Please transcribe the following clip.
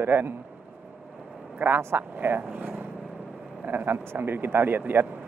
Krasak ya. Nah, nanti sambil kita lihat-lihat.